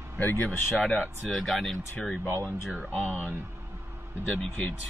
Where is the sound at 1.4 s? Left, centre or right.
Centre.